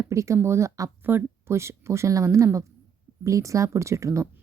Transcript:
பிடிக்கும்போது அப்வர்ட் போர்ஷனில் வந்து நம்ம ப்ளீட்ஸ்லாம் பிடிச்சிட்டு இருந்தோம்.